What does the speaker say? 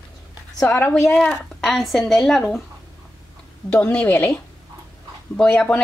So, ahora voy a encender la luz, dos niveles. Voy a poner